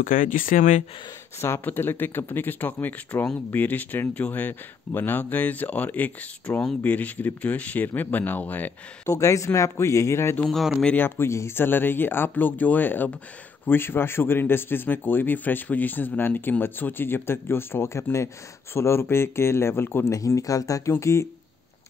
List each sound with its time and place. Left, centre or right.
1.4 s a man's voice: left
9.0 s speech: left
10.4 s speech: centre
11.0 s a man's voice: left
20.2 s speech: left